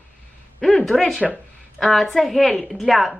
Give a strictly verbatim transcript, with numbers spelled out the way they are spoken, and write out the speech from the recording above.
М, до речі, це гель для.